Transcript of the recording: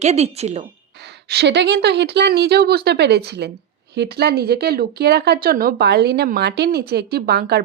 দিচ্ছিল। সেটা কিন্তু হিটলার নিজেও বুঝতে পেরেছিলেন। হিটলার নিজেকে লুকিয়ে রাখার জন্য বার্লিনে মাটির নিচে একটি বাংকার।